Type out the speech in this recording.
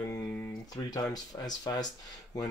3 times as fast when